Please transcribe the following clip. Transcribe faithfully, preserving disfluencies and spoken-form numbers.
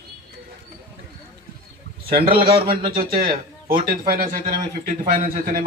Central government నుంచి వచ్చే fourteenth finance అయితేనేమి, ఫిఫ్టీన్త్ ఫైనాన్స్ అయితేనేమి.